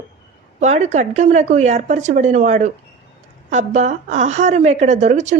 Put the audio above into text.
వాడు ఖడ్గమునకు ఏర్పరచబడినవాడు. అబ్బా, ఆహారం ఎక్కడ దొరుకుచు.